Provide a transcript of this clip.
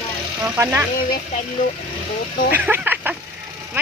Oh, kana. Lewes kay buto.